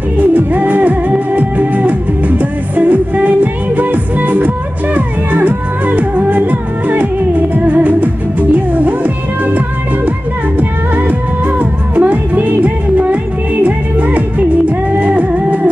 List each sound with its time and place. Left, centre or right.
0.2 s music: right
11.0 s music: right